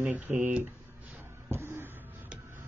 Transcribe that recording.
Communicate.